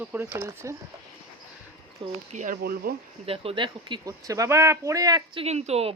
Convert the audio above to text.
করে ফেলেছে, তো কি আর বলবো। দেখো দেখো কি করছে বাবা, পড়ে যাচ্ছে কিন্তু।